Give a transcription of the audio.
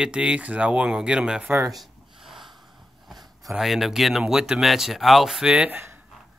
Get these because I wasn't gonna get them at first. But I ended up getting them with the matching outfit.